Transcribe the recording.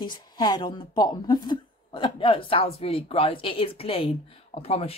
His head on the bottom of the... I know it sounds really gross. It is clean, I promise.